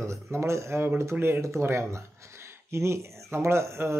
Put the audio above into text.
നമ്മൾ വെളുത്തുള്ളി എടുത്ത് പറയാവുന്ന. ഇനി നമ്മൾ.